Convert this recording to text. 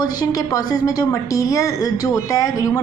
के प्रोसेस में जो मटेरियल जो होता है ह्यूमन।